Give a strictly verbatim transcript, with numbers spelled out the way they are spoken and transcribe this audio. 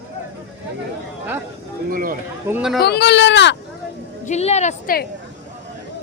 ಪುಂಗಲೂರ ಜಿಲ್ಲೆ ರಸ್ತೆ.